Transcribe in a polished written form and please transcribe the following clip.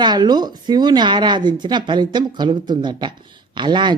శివుని ఆరాధించిన ఫలితం కలుగుతుందట. అలాగే.